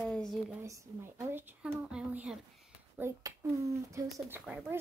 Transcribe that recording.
As you guys see my other channel, I only have like 2 subscribers.